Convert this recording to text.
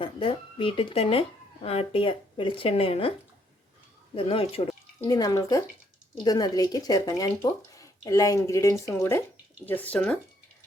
ഇത് വീട്ടിൽ തന്നെ ആട്ടിയ വെളിച്ചെണ്ണയാണ്. ഇതൊന്ന് ഒഴിച്ചു കൊടുക്കും. ഇനി നമ്മൾക്ക് ഇതൊന്ന് അതിലേക്ക് ചേർക്കാം. ഞാനിപ്പോൾ എല്ലാ ഇൻഗ്രീഡിയൻസും കൂടെ ജസ്റ്റ് ഒന്ന്